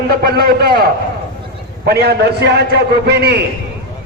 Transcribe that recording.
बंद पडलं होतं, पण या नरसिंहाच्या कृपेने.